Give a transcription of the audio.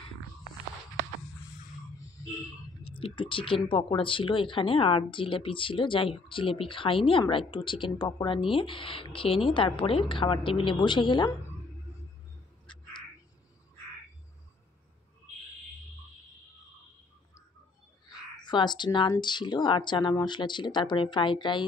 একটু চিকেন পকোড়া ছিল এখানে, আর জিলেপি ছিল। যাই হোক, জিলেপি খাইনি আমরা, একটু চিকেন পকোড়া নিয়ে খেয়ে নিয়ে তারপরে খাবার টেবিলে বসে গেলাম। ফার্স্ট নান ছিল আর চানা মশলা ছিল, তারপরে ফ্রাইড রাইস।